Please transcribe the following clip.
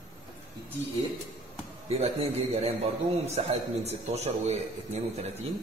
ال T8 بيبقى 2 جيجا RAM برضو، ومساحات من 16 و 32.